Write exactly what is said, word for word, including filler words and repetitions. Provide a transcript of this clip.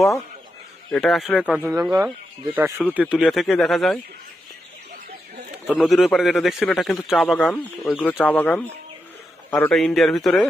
এটা আসলে কাঞ্চনজঙ্ঘা, যেটা শুধু তেঁতুলিয়া থেকে দেখা যায়। তো নদীর ওই পারে যেটা দেখছেন এটা কিন্তু চা বাগান, ওইগুলো চা বাগান, আর ওটা ইন্ডিয়ার ভিতরে।